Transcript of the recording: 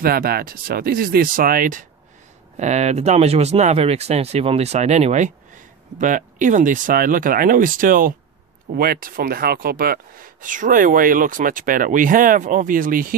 That bad. So this is this side. The damage was not very extensive on this side anyway, but even this side, look at that. I know it's still wet from the Halcol, but straight away it looks much better. We have obviously